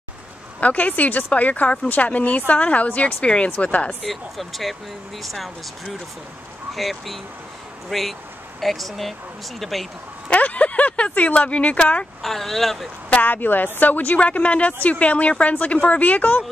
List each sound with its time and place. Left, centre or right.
0.6 s speech: left
4.0 s speech: centre
6.7 s speech: centre
10.3 s speech: left
12.2 s speech: centre
13.1 s speech: left